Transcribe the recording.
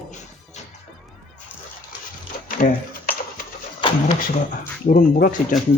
예, 물악새가, 요런 물악새 있지 않습니까?